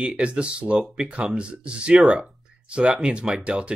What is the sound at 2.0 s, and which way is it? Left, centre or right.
Speech, centre.